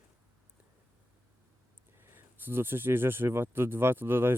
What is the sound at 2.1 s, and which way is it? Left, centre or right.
Speech, right.